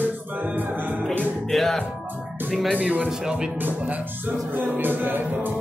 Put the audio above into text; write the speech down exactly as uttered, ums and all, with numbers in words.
Yeah, I think maybe with a selfie it will have, will be okay. But.